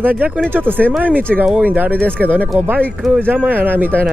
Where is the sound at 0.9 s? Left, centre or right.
Right.